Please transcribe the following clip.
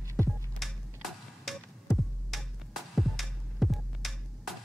(no speech)